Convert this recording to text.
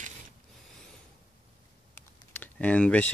And basically